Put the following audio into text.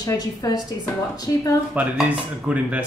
Showed you first is a lot cheaper. But it is a good investment.